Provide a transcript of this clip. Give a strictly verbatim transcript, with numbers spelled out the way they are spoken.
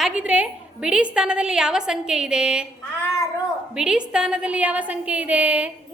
ಹಾಗಿದ್ರೆ ಬಿಡಿ ಸ್ಥಾನದಲ್ಲಿ ಯಾವ ಸಂಖ್ಯೆ ಇದೆ? ಆರು. ಬಿಡಿ ಸ್ಥಾನದಲ್ಲಿ ಯಾವ ಸಂಖ್ಯೆ ಇದೆ?